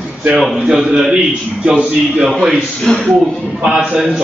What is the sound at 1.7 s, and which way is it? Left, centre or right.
Speech, right.